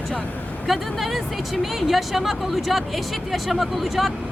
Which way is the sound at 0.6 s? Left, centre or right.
Centre.